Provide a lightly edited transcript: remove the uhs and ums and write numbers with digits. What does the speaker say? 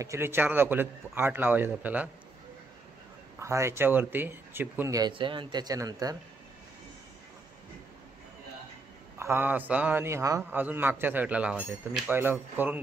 Actually 4 दाखवलेत, 8 लावायचे आहेत आपल्याला. हा याच्यावरती चिपकून घ्यायचा आहे आणि त्याच्यानंतर हा असा आणि हा अजून मागच्या साईडला लावायचा आहे. तुम्ही पहिला करून.